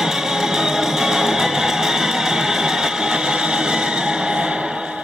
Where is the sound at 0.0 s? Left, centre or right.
Centre.